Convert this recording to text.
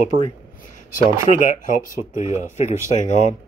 Slippery. So I'm sure that helps with the figure staying on.